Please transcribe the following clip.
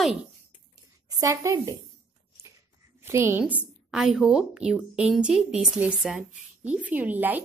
Saturday. Friends, I hope you enjoy this lesson. If you like